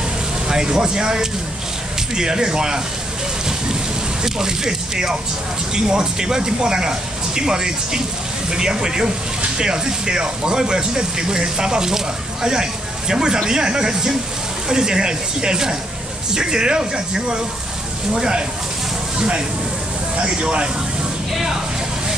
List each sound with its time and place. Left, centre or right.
0.5 s speech: centre
4.2 s speech: centre